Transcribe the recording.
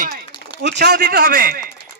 উৎসাহ দিতে হবে।